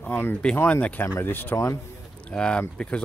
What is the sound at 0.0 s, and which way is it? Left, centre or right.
Speech, left.